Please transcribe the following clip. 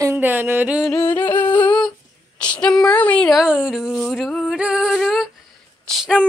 And da do do do do. The mermaid do do do do. The